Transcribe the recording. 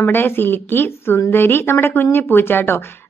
നമ്മുടെ സിൽക്കി, സുന്ദരി, നമ്മുടെ കുഞ്ഞു പൂച്ച കേട്ടോ.